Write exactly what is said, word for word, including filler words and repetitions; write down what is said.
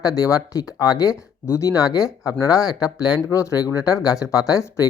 দেওয়ার ঠিক আগে দুদিন আগে আপনারা একটা plant growth regulator গাছের পাতায় স্প্রে।